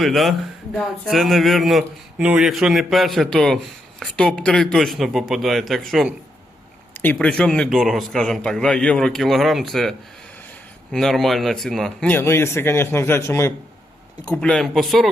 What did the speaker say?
Да? Да, Це, напевно, ну, якщо не перше, то в топ-3 точно попадає. Так що, і причому недорого, скажімо так, да? Євро кілограм — це нормальна ціна. Ні, ну якщо, звісно, взяти, що ми купляємо по 40.